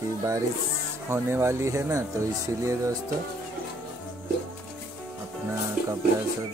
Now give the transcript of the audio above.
कि बारिश होने वाली है ना, तो इसीलिए दोस्तों अपना कपड़ा सब।